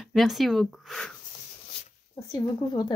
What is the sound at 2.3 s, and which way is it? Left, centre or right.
Speech, left.